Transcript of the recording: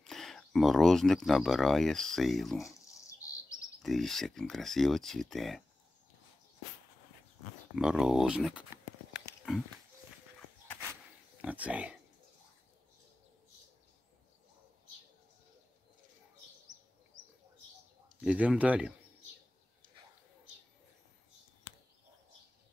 Морозник набирає силу. Дивіться, як він красиво цвіте. Морозник. А цей. Йдемо далі.